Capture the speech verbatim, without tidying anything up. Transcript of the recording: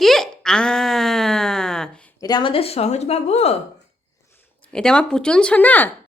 কি? আ এটা আমাদের সহজ বাবু, এটা আমার পুচন সোনা।